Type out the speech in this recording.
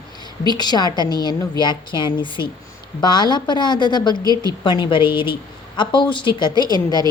ಭಿಕ್ಷಾಟನೆಯನ್ನು ವ್ಯಾಖ್ಯಾನಿಸಿ. ಬಾಲಾಪರಾಧದ ಬಗ್ಗೆ ಟಿಪ್ಪಣಿ ಬರೆಯಿರಿ. ಅಪೌಷ್ಟಿಕತೆ ಎಂದರೇನು?